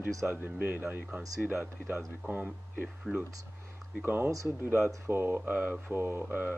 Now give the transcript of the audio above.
Has been made, and you can see that it has become a float. You can also do that for.